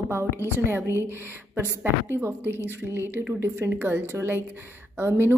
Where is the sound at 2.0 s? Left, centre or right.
Right.